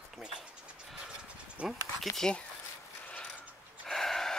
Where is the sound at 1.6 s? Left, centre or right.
Centre.